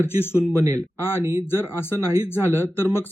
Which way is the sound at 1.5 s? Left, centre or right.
Left.